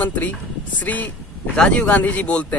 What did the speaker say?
मंत्री श्री राजीव गांधी जी बोलते।